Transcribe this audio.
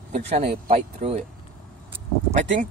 They're trying to bite through it. I think